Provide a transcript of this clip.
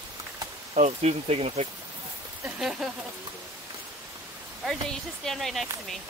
Oh, Susan's taking a pic. RJ, you should stand right next to me.